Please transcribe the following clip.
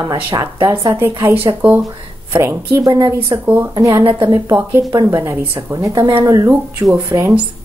આમાં શાક દાળ સાથે ખાઈ શકો, ફ્રેન્કી બનાવી શકો અને આના તમે પોકેટ પણ બનાવી શકો. ને તમે આનો લુક જુઓ ફ્રેન્ડ્સ.